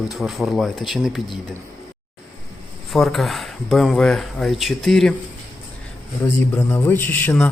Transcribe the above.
Від Фарфорлайта, чи не підійде. Фарка BMW i4 розібрана, вичищена.